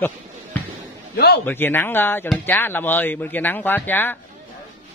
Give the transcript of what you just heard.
Vô. Bên kia nắng đó cho nên chá anh Lâm ơi, bên kia nắng quá chá.